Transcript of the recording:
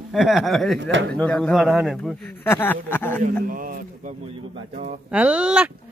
နရူးထီၣ်တၢ်န့ၣ် အလါ.